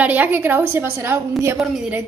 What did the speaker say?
Haría que Krau se pasara algún día por mi directo.